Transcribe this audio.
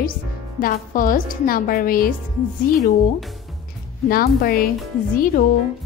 The first number is 0. Number 0.